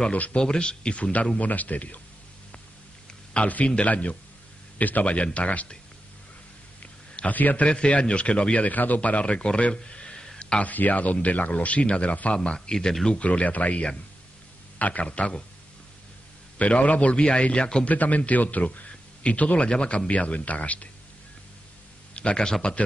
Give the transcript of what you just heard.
A los pobres y fundar un monasterio. Al fin del año estaba ya en Tagaste. Hacía 13 años que lo había dejado para recorrer hacia donde la golosina de la fama y del lucro le atraían, a Cartago. Pero ahora volvía a ella completamente otro, y todo lo hallaba cambiado en Tagaste. La casa paterna.